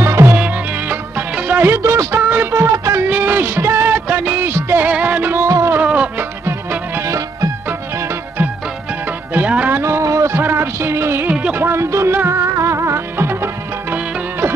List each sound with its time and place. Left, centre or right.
0.0 s music: right
0.4 s music: centre
1.7 s music of bollywood: right
2.5 s a sound: right
3.1 s music: right
5.5 s music: right
5.8 s music: centre
7.1 s music: right
9.3 s music: centre
9.8 s a sound: right
10.4 s music: right
11.2 s music: centre
11.6 s music: right